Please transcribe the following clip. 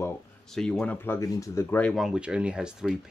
So you want to plug it into the gray one, which only has 3